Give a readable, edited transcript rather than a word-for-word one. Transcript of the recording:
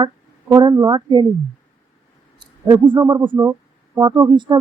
করেন লর্ড ক্যানিং। 21 নম্বর প্রশ্ন, কত খ্রিস্টাব্দে?